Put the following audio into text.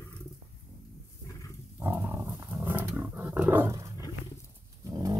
(no speech)